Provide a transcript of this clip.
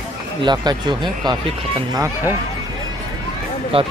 इलाका जो है काफ़ी ख़तरनाक है। काफ़ी।